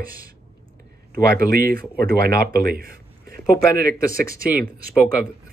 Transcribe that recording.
Do I believe or do I not believe? Pope Benedict XVI spoke of